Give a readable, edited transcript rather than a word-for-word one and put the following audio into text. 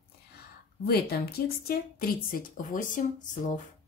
В этом тексте 38 слов.